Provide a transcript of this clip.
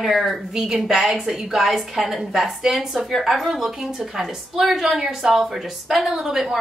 Vegan bags that you guys can invest in. So if you're ever looking to kind of splurge on yourself or just spend a little bit more